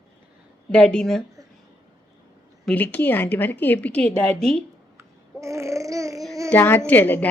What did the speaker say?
ഡാഡിന്ന് വിളിക്ക്, ആൻറ്റിമാരെ കേൾപ്പിക്കേ. ഡാഡി, ടാറ്റയല്ല.